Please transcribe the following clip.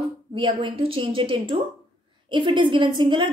We are going to change it into, if it is given singular,